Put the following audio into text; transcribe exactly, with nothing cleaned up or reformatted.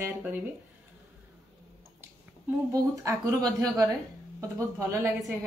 Hair କରିବି। ମୁଁ ବହୁତ ଆଗରୁ ମଧ୍ୟ କରେ, ମୋତେ ବହୁତ ଭଲ ଲାଗେ ସେ।